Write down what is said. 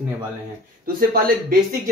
वाले हैं। तो उससे पहले बेसिक।